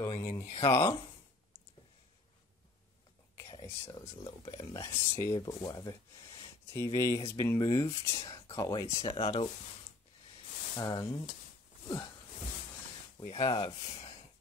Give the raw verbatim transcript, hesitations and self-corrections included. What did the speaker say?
Going in here. Okay, so there's a little bit of mess here, but whatever. T V has been moved. Can't wait to set that up. And we have